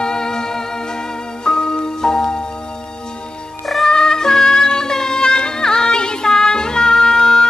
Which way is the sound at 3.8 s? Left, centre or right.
Left.